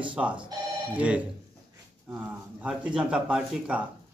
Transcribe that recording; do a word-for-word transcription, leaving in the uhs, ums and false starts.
विश्वास ये भारतीय जनता पार्टी का।